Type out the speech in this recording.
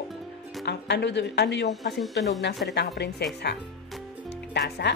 Ano yung kasing tunog ng salitang prinsesa? Tasa.